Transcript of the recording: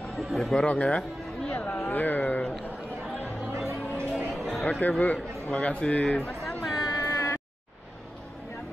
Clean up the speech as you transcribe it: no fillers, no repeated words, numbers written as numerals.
Diborong ya? Iyalah. Iya. Oke Bu, makasih. Sama-sama.